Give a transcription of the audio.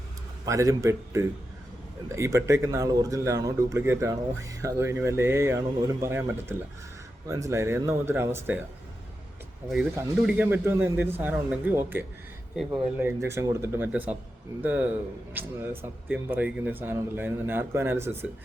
പലരും പെട്ട്. ഈ പെട്ടേക്കുന്ന ആൾ ഒറിജിനലാണോ ഡ്യൂപ്ലിക്കേറ്റ് ആണോ അതോ ഇനി വല്ല AI ആണോ എന്ന് പോലും പറയാൻ പറ്റത്തില്ല. മനസ്സിലായില്ലേ? എന്ന പോലത്തെ ഒരു അവസ്ഥയാണ്. അപ്പോൾ ഇത് കണ്ടുപിടിക്കാൻ പറ്റുമെന്ന് എന്തെങ്കിലും സാധനം ഉണ്ടെങ്കിൽ ഓക്കെ. ഇപ്പോൾ വല്ല ഇഞ്ചക്ഷൻ കൊടുത്തിട്ട് മറ്റേ സത്യം പറയിക്കുന്ന ഒരു സാധനം ഉണ്ടല്ലോ, അതിന് നാർക്കോ അനാലിസിസ്.